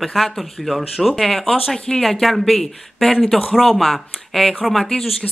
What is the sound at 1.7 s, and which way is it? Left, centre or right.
Speech, left.